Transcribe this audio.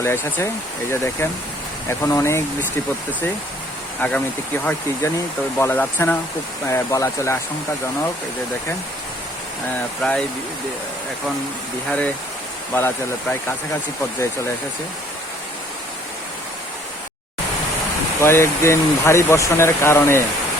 এসেছে। এই যে দেখেন, এখন অনেক বৃষ্টি পড়তেছে। আগামীতে কি হয় কি জানি, তবে বলা যাচ্ছে না, খুব বলা চলে আশঙ্কাজনক। এই যে দেখেন, প্রায় এখন বিহারে বলা চলে প্রায় কাছাকাছি পর্যায়ে চলে এসেছে। কয়েকদিন ভারী বর্ষণের কারণে।